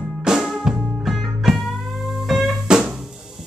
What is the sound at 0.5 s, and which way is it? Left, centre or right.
Music, centre.